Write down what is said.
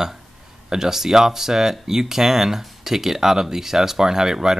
Adjust the offset. You can take it out of the status bar and have it right